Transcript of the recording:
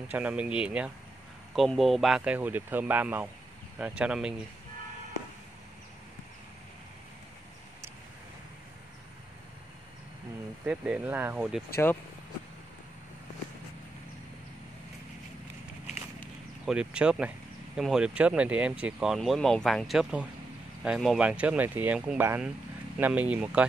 150.000 nhá. Combo 3 cây hồ điệp thơm 3 màu, 150.000. Tiếp đến là hồ điệp chớp. Hồ điệp chớp này. Nhưng mà hồ điệp chớp này thì em chỉ còn mỗi màu vàng chớp thôi. Đấy, màu vàng chớp này thì em cũng bán 50.000 một cây.